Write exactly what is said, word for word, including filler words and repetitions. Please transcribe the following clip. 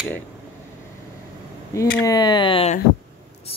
Yeah.